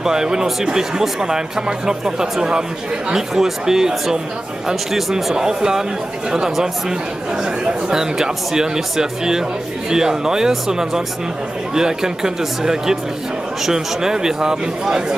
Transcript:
Bei Windows üblich muss man einen Kammerknopf noch dazu haben, Micro-USB zum Anschließen, zum Aufladen und ansonsten gab es hier nicht sehr viel Neues und ansonsten, wie ihr erkennen könnt, es reagiert wirklich schön schnell. Wir haben